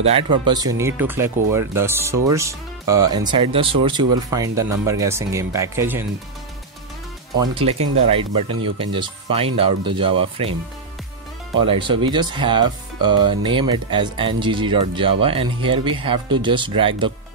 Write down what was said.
For that purpose, you need to click over the source. Inside the source, you will find the number guessing game package, and on clicking the right button, you can just find out the Java frame. Alright, so we just have name it as ngg.java, and here we have to just drag the